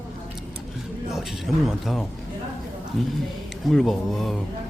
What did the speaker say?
야, 진짜 해물 많다. 해물 봐. 와.